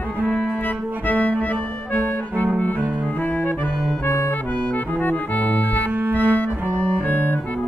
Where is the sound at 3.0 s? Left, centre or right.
Left.